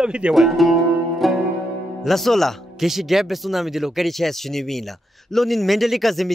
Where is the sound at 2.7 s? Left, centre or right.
Centre.